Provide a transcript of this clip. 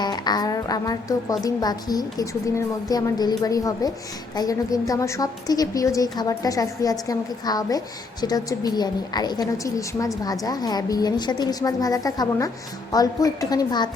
আর আমার তো কদিন বাকি, কিছুদিনের মধ্যে আমার ডেলিভারি হবে, তাই জন্য কিন্তু আমার সব থেকে প্রিয় যেই খাবারটা শাশুড়ি আজকে আমাকে খাওয়াবে সেটা হচ্ছে বিরিয়ানি। আর এখানে হচ্ছে ইলিশ মাছ ভাজা। হ্যাঁ, বিরিয়ানির সাথে ইলিশ মাছ ভাজাটা খাবো না, অল্প একটুখানি ভাত।